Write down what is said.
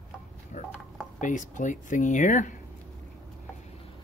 Our base plate thingy here.